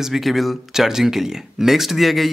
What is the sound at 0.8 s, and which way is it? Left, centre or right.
Speech, centre.